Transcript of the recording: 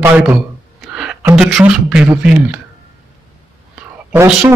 Bible, and the truth would be revealed. Also,